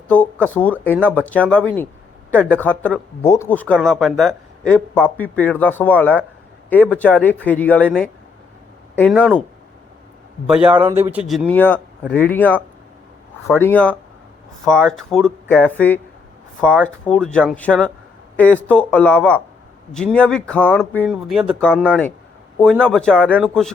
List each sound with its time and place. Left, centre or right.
0.1 s speech: centre
10.4 s speech: centre